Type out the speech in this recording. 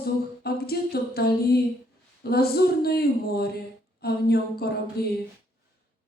А где-то вдали лазурное море, а в нем корабли.